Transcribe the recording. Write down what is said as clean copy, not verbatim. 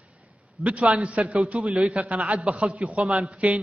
بتوانین سەرکەوتوو بین لەوەی کە قەناعەت بە خەڵکی خۆمان بکەین.